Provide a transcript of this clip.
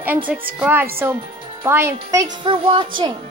And subscribe. So bye and thanks for watching.